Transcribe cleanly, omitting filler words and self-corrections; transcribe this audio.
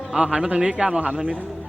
เอาหันมาทางนี้แก้มลองหันมาทางนี้ดิ